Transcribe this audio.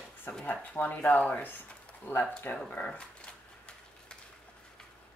So we have $20 left over.